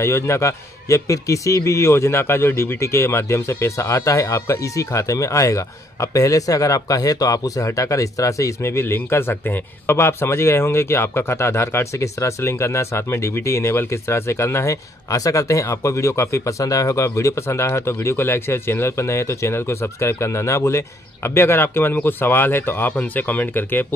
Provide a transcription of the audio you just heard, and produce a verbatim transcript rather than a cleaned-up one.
योजना का या फिर किसी भी योजना का जो D B T के माध्यम से पैसा आता है आपका इसी खाते में आएगा। अब पहले से अगर आपका है तो आप उसे हटाकर इस तरह से इसमें भी लिंक कर सकते हैं। अब आप समझ गए होंगे कि आपका खाता आधार कार्ड से किस तरह से लिंक करना है, साथ में D B T enable किस तरह से करना है। आशा करते हैं आपको वीडियो काफ़ी पसंद आया होगा। वीडियो पसंद आया है तो वीडियो को like share, channel पर नए हैं तो चैनल को सब्सक्राइब करना ना भूलें। अब भी अगर आपके मन में कुछ सवाल है तो आप हमसे कमेंट करके पूछ।